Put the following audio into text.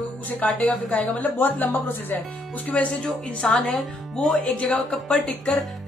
उसे काटेगा फिर खाएगा, मतलब बहुत लंबा प्रोसेस है। उसकी वजह से जो इंसान है वो एक जगह पर टिक कर।